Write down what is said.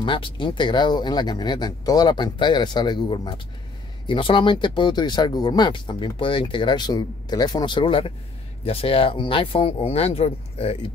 Maps integrado en la camioneta. En toda la pantalla le sale Google Maps. Y no solamente puede utilizar Google Maps, también puede integrar su teléfono celular, ya sea un iPhone o un Android, y